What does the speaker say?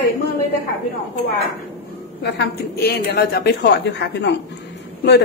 มือเลยเด้อค่ะพี่น้อง เพราะว่าเราทำกินเอง เดี๋ยวเราจะเอาไปทอดอยู่ค่ะพี่น้อง โรย